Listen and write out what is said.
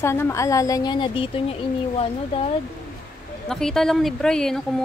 Sana maalala niya na dito niya iniwan, no, Dad? Nakita lang ni Bray, eh, nung kumuha.